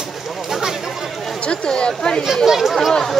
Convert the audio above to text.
ちょっとやっぱり。